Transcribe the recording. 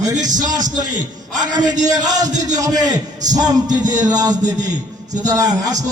আমি বিশ্বাস করি আগামী দিনে রাজনীতি হবে সম্প্রীতির রাজনীতি। সুতরাং আসুন।